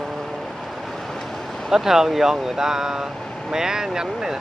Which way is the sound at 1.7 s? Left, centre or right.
Centre.